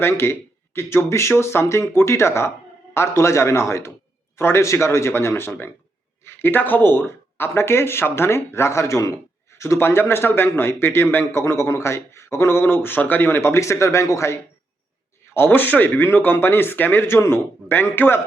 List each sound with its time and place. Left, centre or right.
0.0 s speech: left
15.3 s speech: left